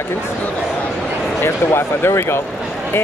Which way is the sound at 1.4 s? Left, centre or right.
Left.